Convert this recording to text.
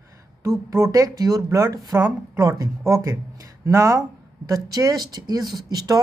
To protect your blood from clotting. Okay, now the chest is